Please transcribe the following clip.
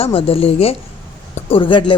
ಮೊದಲಿಗೆ ಹುರ್ಗಡ್ಲೆ.